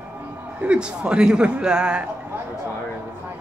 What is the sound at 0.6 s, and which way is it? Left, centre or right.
A man's voice, centre.